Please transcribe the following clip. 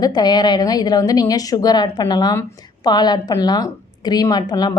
தயாராகிடுங்க. இதில் வந்து நீங்கள் சுகர் ஆட் பண்ணலாம், பால் ஆட் பண்ணலாம், க்ரீம் ஆட் பண்ணலாம்.